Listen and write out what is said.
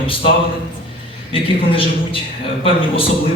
Обставини, в яких вони живуть, певні особливості.